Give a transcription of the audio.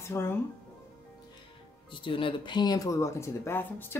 Bathroom. Just do another pan before we walk into the bathroom. It's